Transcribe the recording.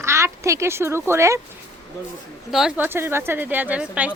8 থেকে শুরু করে 10 বছরের বাচ্চাদের দেওয়া যাবে। প্রাইস।